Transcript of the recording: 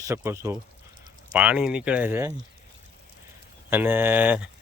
શકો છો, પાણી નીકળે છે અને.